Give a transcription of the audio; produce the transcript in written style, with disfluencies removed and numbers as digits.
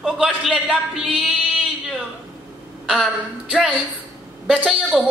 Oh gosh, Glenda, please. Drive. Better you go.